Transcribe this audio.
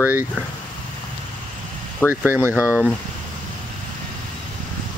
Great, great family home.